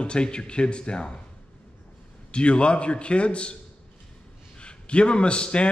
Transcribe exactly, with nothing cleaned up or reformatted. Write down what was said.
Take your kids down. Do you love your kids? Give them a standard.